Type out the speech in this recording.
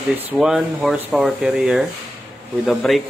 This 1 horsepower carrier with a brake.